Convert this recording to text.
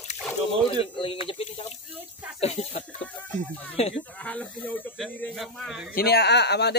Gak mau dia. Lagi ngejepit nih, cakep. Sini AA sama Ade.